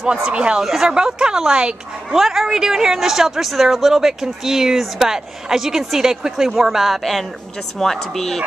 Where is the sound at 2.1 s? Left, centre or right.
Centre.